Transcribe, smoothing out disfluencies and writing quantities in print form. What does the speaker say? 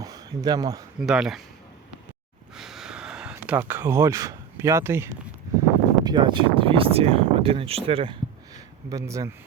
Йдемо далі. Так, Гольф 5, 5200, 1,4 бензин.